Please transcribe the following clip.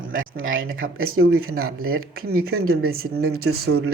Magnite นะครับ SUV ขนาดเล็กที่มีเครื่องยนต์เบนซิน 1.0